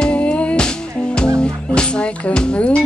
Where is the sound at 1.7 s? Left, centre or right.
Left.